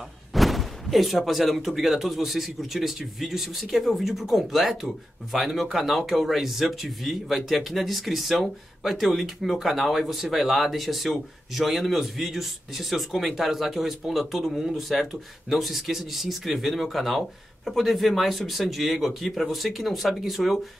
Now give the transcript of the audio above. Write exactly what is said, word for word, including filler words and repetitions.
E é isso, rapaziada. Muito obrigado a todos vocês que curtiram este vídeo. Se você quer ver o vídeo por completo, vai no meu canal, que é o Rise Up T V. Vai ter aqui na descrição, vai ter o link pro meu canal. Aí você vai lá, deixa seu joinha nos meus vídeos, deixa seus comentários lá que eu respondo a todo mundo, certo? Não se esqueça de se inscrever no meu canal para poder ver mais sobre San Diego aqui. Para você que não sabe quem sou eu,